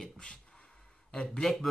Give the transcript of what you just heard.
Etmiş. Evet, Blackbird.